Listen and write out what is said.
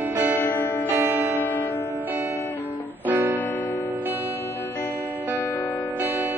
(no speech)